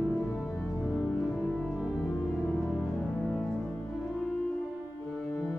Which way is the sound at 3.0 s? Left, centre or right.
Centre.